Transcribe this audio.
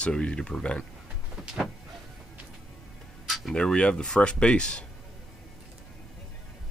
So easy to prevent. And there we have the fresh base.